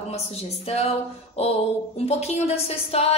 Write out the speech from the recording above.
Alguma sugestão ou um pouquinho da sua história.